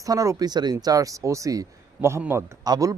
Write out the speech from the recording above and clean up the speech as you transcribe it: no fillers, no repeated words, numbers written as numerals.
থানার officer in charge OC Mohammad Abul.